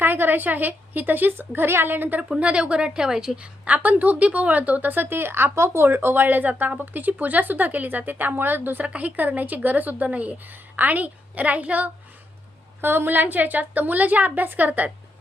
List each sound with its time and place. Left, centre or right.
0.0 s a woman's voice: right
2.4 s a woman's voice: right
8.8 s a woman's voice: right
12.8 s a woman's voice: right